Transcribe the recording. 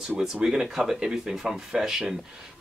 To it. So we're going to cover everything from fashion,